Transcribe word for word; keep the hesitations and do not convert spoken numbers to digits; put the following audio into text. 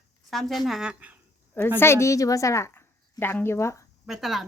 สามเส้นหา เออใส่ดีอยู่บ่สละดังอยู่บ่ ไปตลาด.